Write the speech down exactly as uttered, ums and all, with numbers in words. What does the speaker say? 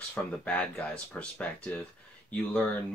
From the bad guy's perspective, you learn.